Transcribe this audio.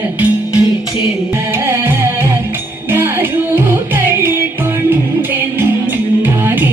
ദാരുകൾ കൊണ്ടെന്നാകെ.